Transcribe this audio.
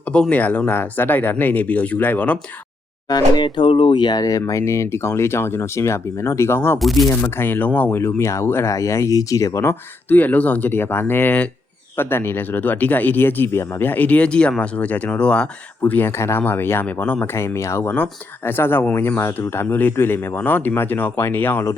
အပုဒ်200လုံးတာဇက်တိုက်တာနှိပ်နေပြီးတော့ယူလိုက်ပါနော်။ကနဲ့ထုတ်လို့ရတဲ့ mining ဒီကောင်လေးအကြောင်းကျွန်တော်ရှင်းပြပေးမယ်နော်ဒီကောင်က VPN မခံရင်လုံးဝဝင်လို့မရဘူး။အဲ့ဒါအရမ်းအရေးကြီးတယ်ပေါ့နော်သူ့ရဲ့လုပ်ဆောင်ချက်တွေကဘာနဲ့ပတ်သက်နေလဲဆိုတော့သူအဓိက ADS ကြည့်ပေးရမှာဗျာ။ ADS ကြည့်ရမှာဆိုတော့ကြာကျွန်တော်တို့က VPN ခံထားမှာပဲရမယ်ပေါ့နော်မခံရင်မရဘူးပေါ့နော်အဲစစဝင်ဝင်ချင်းမှာသူတို့ဒါမျိုးလေးတွေ့လိမ့်မယ်ပေါ့နော်ဒီမှာကျွန်တော် coin တွေရအောင်လုပ်။